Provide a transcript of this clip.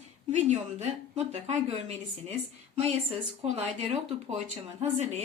Videomda mutlaka görmelisiniz. Mayasız, kolay dereotu poğaçamın hazırlayıp